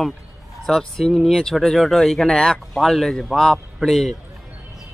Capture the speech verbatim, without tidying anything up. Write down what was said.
সব শিং নিয়ে ছোট ছোট, এইখানে এক পাল রয়েছে, বাপরে।